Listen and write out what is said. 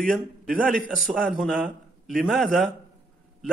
لذلك السؤال هنا، لماذا؟